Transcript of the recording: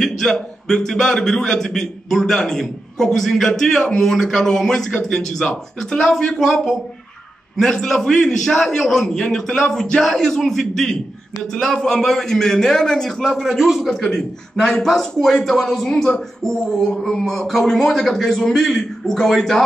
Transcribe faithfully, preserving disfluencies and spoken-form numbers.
Hijja bi'tibari biruyati buldanihim, kwa kuzingatia muonekano wa mwezi katika nchi zao. Ikhtilafu iko hapo, na ikhtilafu hii ni shai'un, yani ikhtilafu jaizun fi din, ni ikhtilafu ambayo imeenea na ni ikhtilafu inajuzu katika dini, na haipaswi kuwaita wanaozungumza um, kauli moja katika hizo mbili ukawaita.